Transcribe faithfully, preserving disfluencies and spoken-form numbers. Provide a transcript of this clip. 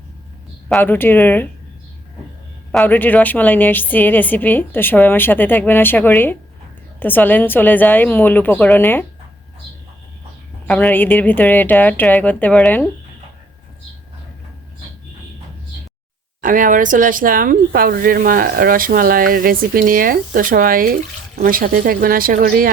পাউরুটির পাউরুটির রসমালাই নিয়ে এসেছি রেসিপি। তো সবাই আমার সাথে থাকবেন আশা করি। তো চলেন চলে যাই মূল উপকরণে। আপনারা ঈদের ভিতরে এটা ট্রাই করতে পারেন। আমি আবারও চলে আসলাম পাউরুটির রসমালাইয়ের রেসিপি নিয়ে। তো সবাই আমার সাথে থাকবেন আশা করি।